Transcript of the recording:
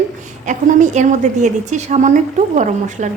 এখন আমি এর মধ্যে দিয়ে দিচ্ছি সামান্য একটু গরম মশলার।